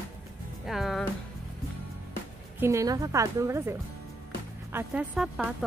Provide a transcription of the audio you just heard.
Que nem no atacado no Brasil. Até sapato.